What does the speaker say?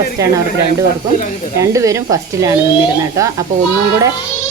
ഫസ്റ്റാണ് അവർക്ക് രണ്ടുപേർക്കും. രണ്ടുപേരും ഫസ്റ്റിലാണ് നിന്നിരുന്നത് കേട്ടോ. അപ്പോൾ ഒന്നും കൂടെ.